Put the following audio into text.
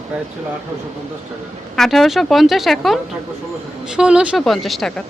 Price ছিল 1850 টাকা। 1850, এখন থাকবে 1650। 1650 টাকা।